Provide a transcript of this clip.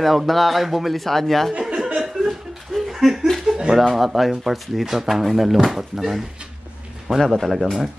Huwag na nga kayo bumili sa kanya. Wala nga tayong parts dito. Tangina, lungkot naman. Wala ba talaga, Mark?